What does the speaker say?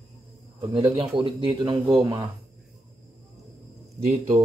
Pag nilagyan ko ulit dito ng goma, dito.